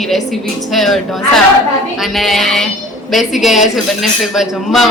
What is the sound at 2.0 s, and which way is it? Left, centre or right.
A man's voice, centre.